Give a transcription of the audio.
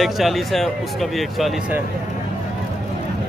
140 है, उसका भी 140 है।